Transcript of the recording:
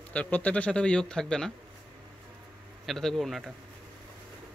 তার প্রত্যেকটার সাথে ইয়োক থাকবে না। এটা থাকবে ওড়নাটা।